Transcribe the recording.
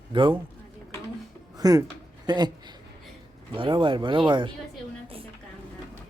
ઘઉં. આજે ઘઉં. બરોબર બરોબર. એક દિવસ એવું ના થાય કે કામ ના હોય.